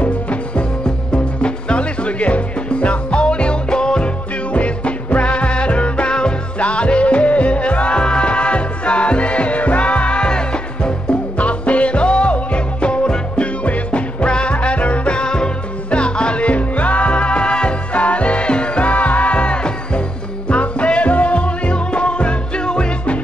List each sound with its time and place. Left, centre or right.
0.0 s music: left
4.6 s music: left
11.3 s music: left